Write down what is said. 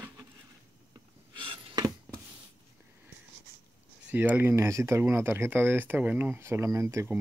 Si alguien necesita alguna tarjeta de esta, bueno, solamente como